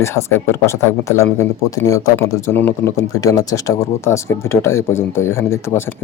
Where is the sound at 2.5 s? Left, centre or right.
Left.